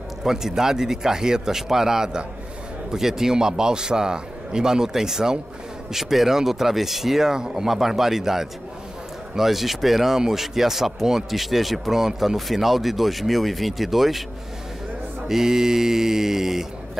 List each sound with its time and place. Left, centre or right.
0.2 s a man's voice: centre
10.1 s speech: centre
15.2 s speech: centre